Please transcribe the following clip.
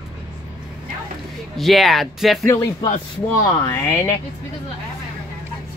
Yeah, definitely bus 1. It's because of the